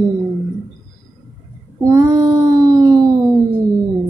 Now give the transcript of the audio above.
উ।